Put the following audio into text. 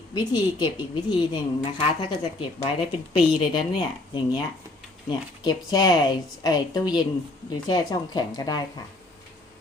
วิธีเก็บอีกวิธีหนึ่งนะคะ ถ้าก็จะเก็บไว้ได้เป็นปีเลยนะเนี่ย อย่างเงี้ย เนี่ยเก็บแช่ไอ้ตู้เย็นหรือแช่ช่องแข็งก็ได้ค่ะ